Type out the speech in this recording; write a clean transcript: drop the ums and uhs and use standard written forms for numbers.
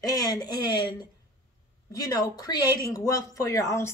and in, you know, creating wealth for your own.